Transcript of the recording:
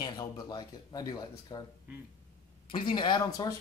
Can't help but like it. I do like this card. Anything to add on Sorcerer?